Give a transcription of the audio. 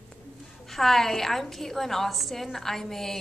Hi, I'm Caitlin Austin. I'm a